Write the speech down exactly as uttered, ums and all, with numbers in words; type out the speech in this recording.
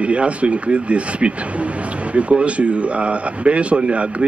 He has to increase the speed because you are based on your agreement.